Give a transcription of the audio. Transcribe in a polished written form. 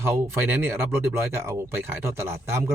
เขาไฟแนนซ์เนี่ยรับรถเรียบร้อยก็เอาไปขายทอดตลาดตาม